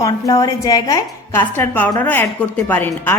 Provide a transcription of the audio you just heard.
কর্নফ্লাওয়ারের জায়গায় custard পাউডারও add করতে পারেন। আর